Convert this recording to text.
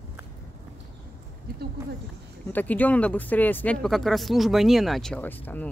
Где-то указатель. Ну так идем, надо быстрее снять, пока как раз служба не началась-то. Ну.